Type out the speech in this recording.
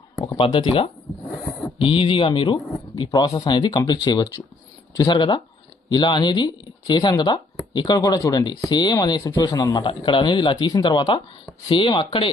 ఒక పద్ధతిగా ఈజీగా మీరు ఈ ప్రాసెస్ అనేది కంప్లీట్ చేయవచ్చు. చూసారు కదా, ఇలా అనేది చేశాను కదా. ఇక్కడ కూడా చూడండి సేమ్ అనే సిచ్యువేషన్ అనమాట. ఇక్కడ అనేది ఇలా తీసిన తర్వాత సేమ్ అక్కడే.